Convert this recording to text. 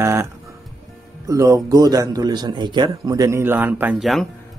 Logo dan tulisan Eiger. Kemudian ini lengan panjang.